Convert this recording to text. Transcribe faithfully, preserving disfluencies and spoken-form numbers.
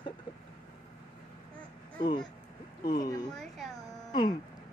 Mm. Mm. Mm.